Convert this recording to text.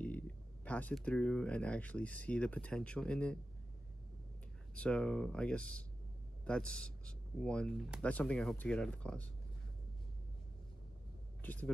Pass it through and actually see the potential in it. So I guess that's something I hope to get out of the class. Just a bit.